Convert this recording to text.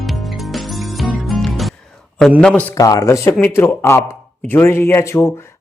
નમસ્કાર દર્શક મિત્રો, આપ જોઈ રહ્યા છો.